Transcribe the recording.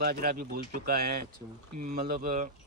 बाजरा भी भूल चुका है। मतलब।